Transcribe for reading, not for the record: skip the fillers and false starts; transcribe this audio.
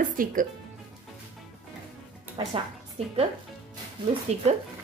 Stick, പശ stick, glue stick.